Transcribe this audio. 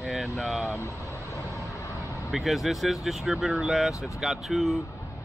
And because this is distributorless, it's got two